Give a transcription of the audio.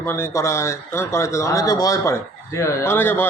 মানে করায়, তখন করাইতে অনেকে ভয় পায়, অনেকে ভয়।